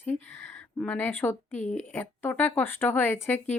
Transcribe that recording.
মানে সত্যি এতটা কষ্ট হয়েছে কি।